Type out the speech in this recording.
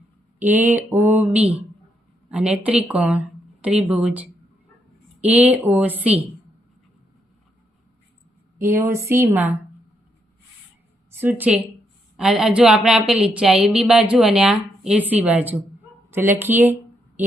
AOB અને ત્રિકોણ ત્રિભુજ AOC. એઓસીમાં શું છે? આ જો આપણે આપેલી છે, આ એબી બાજુ અને આ એસી બાજુ, તો લખીએ.